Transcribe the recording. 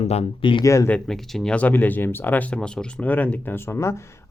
Bilgi elde etmek için yazabileceğimiz araştırma sorusunu öğrendikten sonra.